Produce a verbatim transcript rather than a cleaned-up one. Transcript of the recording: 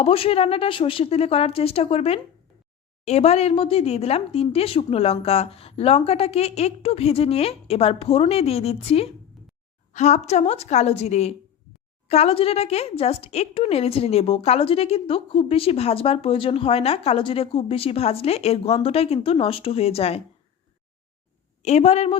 অবশ্যই রান্নাটা সর্ষের তেলে করার চেষ্টা করবেন। এবার এর মধ্যে দিয়ে দিলাম তিনটে শুকনো লঙ্কা। লঙ্কাটাকে একটু ভেজে নিয়ে এবার ফোড়নে দিয়ে দিচ্ছি হাফ চামচ কালো জিরে। কালো জিরেটাকে জাস্ট একটু নেড়ে চেড়ে নেব। কালো জিরে কিন্তু খুব বেশি ভাজবার প্রয়োজন হয় না, কালো জিরে খুব বেশি ভাজলে এর গন্ধটাই কিন্তু নষ্ট হয়ে যায়। এবার এর মধ্যে